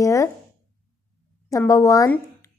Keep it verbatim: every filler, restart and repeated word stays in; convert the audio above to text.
Here, number one.